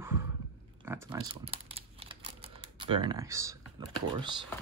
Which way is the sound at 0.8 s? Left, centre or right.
Centre.